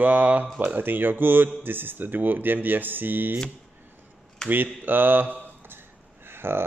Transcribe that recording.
Are, but I think you're good. This is the dual DMDFC with.